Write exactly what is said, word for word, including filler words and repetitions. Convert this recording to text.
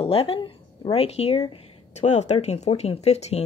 eleven right here, twelve, thirteen, fourteen, fifteen.